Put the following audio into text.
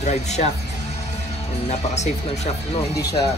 Drive shaft. And napaka-safe ng shaft, no? Hindi siya